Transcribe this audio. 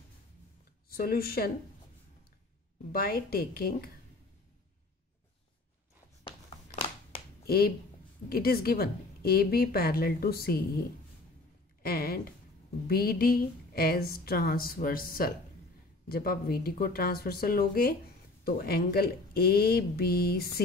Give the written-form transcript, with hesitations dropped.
Solution by taking A, it is given AB parallel to CE and BD as transversal. जब आप BD को transversal लोगे तो angle ABC।